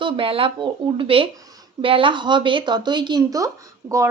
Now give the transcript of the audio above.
বেলা উঠবে, বেলা হবে, ততই কিন্তু গরম।